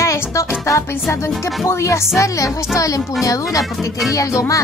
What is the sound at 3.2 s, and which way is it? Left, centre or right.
Music, left.